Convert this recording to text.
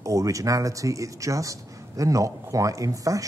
Originality, it's just they're not quite in fashion.